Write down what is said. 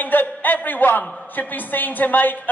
That everyone should be seen to make.